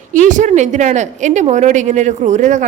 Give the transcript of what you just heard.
ഈശ്വരൻ എന്തിനാണ് എന്റെ മോനോട് ഇങ്ങനെ ഒരു ക്രൂരത?